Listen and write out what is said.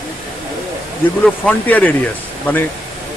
যেগুলো frontier areas, মানে।